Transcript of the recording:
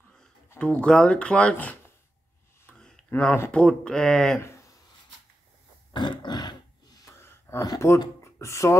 Two garlic slices. And I put salt.